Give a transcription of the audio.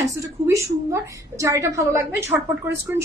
সেটা খুবই সুন্দর, যার এটা ভালো লাগবে ঝটপট করে স্ক্রিন।